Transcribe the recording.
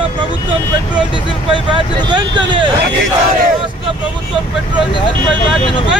ప్రభుత్వం petrol diesel పై VAT వెంటనే, రాష్ట్ర ప్రభుత్వం పెట్రోల్ డీజిల్ పై వ్యాట్.